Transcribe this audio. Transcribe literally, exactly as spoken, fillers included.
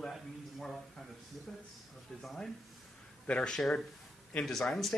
That means more like kind of snippets of design that are shared in design